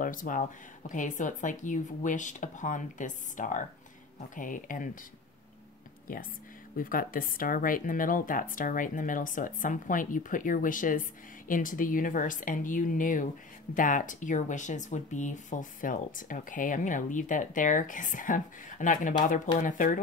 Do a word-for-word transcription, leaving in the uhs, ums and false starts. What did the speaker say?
As well. Okay, so it's like you've wished upon this star. Okay, and yes, we've got this star right in the middle, that star right in the middle. So at some point you put your wishes into the universe and you knew that your wishes would be fulfilled. Okay, I'm gonna leave that there 'cause I'm not gonna bother pulling a third